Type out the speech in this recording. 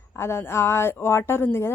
అది ఆ వాటర్ ఉంది కదా.